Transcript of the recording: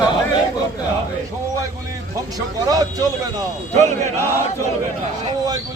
সমবায়গুলি ধ্বংস করা চলবে না, চলবে না, চলবে না। সমবায়গুলি।